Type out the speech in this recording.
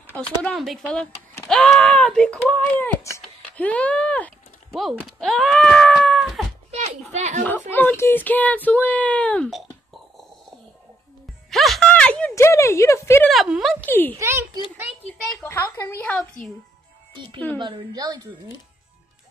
Oh, slow down, big fella. Ah, be quiet. Ah. Whoa. Ah! Yeah, you fat elephant. Monkeys can't swim. Ha ha! You did it! You defeated that monkey! Thank you, thank you, thank you. How can we help you? Eat peanut butter and jelly with me.